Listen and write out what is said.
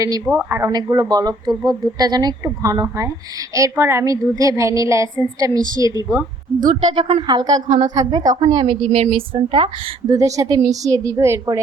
নিব আর অনেকগুলো বলক তুলব, দুধটা যেন একটু ঘন হয়। এরপর আমি দুধে ভ্যানিলা এসেন্সটা মিশিয়ে দিব। দুধটা যখন হালকা ঘন থাকবে তখনই আমি ডিমের মিশ্রণটা দুধের সাথে মিশিয়ে দিব। এরপরে।